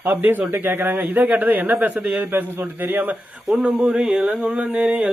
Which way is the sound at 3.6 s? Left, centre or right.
Centre.